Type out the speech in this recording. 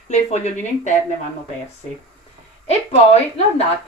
Le foglioline interne vanno perse. E poi lo andate